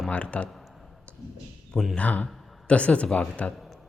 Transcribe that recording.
मारतात, पुन्हा तसंच वागतात.